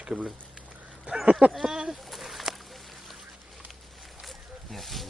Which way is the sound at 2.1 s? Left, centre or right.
Centre.